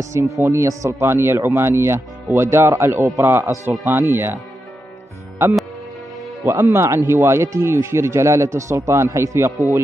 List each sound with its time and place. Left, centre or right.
0.0 s speech: right
6.4 s speech: right